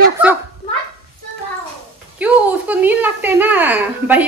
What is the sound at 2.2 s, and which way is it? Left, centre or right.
Speech, centre.